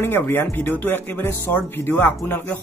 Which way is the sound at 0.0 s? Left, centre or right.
Left.